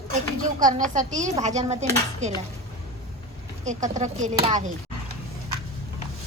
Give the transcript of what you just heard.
एकजीव करण्यासाठी भाज्यांमध्ये मिक्स केलं, एकत्र केलेला आहे.